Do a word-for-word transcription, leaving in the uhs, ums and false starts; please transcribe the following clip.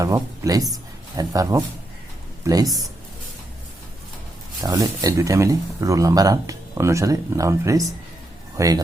Of place, adverb of place. তাহলে এই দুইটা মিলে রুল নাম্বার আট অনুসারে নাউন ফ্রেজ হয়ে গেল।